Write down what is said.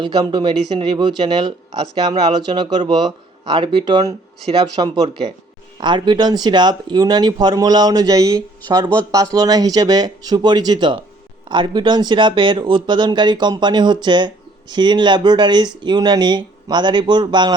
Welcome to medicine review channel. আজকে আমরা আলোচনা করব আরপিটন সিরাপ সম্পর্কে। আরপিটন সিরাপ ইউনানি ফর্মুলা অনুযায়ী শরবত পাঁচলোনা হিসেবে সুপরিচিত। আরপিটন সিরাপের উৎপাদনকারী কোম্পানি হচ্ছে শিরিন ল্যাবরেটরিজ ইউনানি, মাদারীপুর, বাংলাদেশ।